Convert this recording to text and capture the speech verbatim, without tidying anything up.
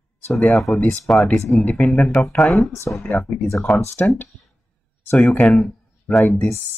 So therefore this part is independent of time, so therefore it is a constant. So you can write this.